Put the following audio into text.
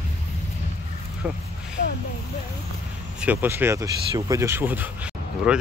Все, пошли, а то сейчас еще упадешь в воду. Вроде.